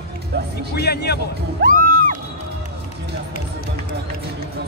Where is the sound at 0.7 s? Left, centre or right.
Left.